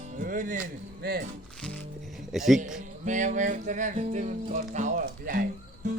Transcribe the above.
เออ นี่ นี่ ไอ้ซิก แมวตัวนั้นที่มันกอดเสาอะพี่ใหญ่